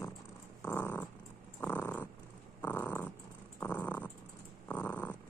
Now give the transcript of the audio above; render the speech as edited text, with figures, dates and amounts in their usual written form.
(no speech)